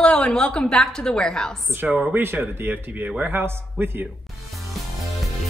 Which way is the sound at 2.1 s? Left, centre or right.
Right.